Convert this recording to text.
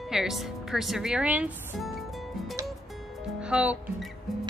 Here's perseverance, hope,